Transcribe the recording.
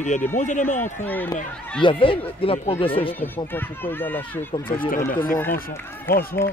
Il y a des bons éléments entre les mains. Il y avait de la progression, je ne comprends pas pourquoi il a lâché comme ça Je te remercie, directement. Franchement, franchement.